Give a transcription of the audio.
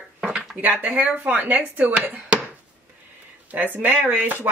You got the Hierophant next to it. That's marriage.